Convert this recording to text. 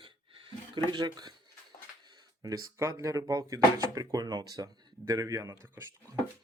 Крижик. Ліска для рибалки, до речі, прикольна оця дерев'яна така штука.